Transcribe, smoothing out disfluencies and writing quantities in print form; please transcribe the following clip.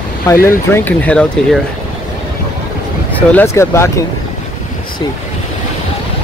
My little drink and head out to here. So let's get back in. See.